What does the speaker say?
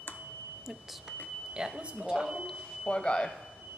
Mit Erdnussbutter. Boah, voll geil.